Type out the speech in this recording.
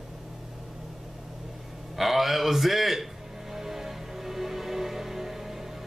Oh, that was it.